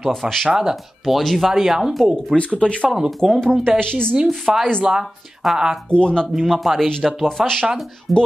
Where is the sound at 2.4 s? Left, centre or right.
Left.